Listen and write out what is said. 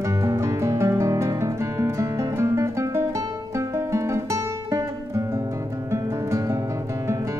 (no speech)